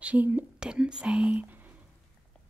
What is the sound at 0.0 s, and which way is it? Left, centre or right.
Speech, centre.